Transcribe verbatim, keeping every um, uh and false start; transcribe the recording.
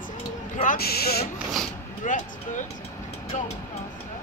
Grantham, Retford, Doncaster.